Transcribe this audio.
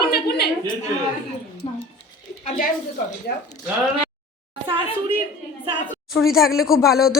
শাশুড়ি থাকলে খুব ভালো হতো।